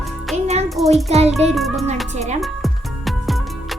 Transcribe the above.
ഇനി ഞാൻ കോഴിക്കാലിന്റെ രൂപം കാണിച്ചു തരാം.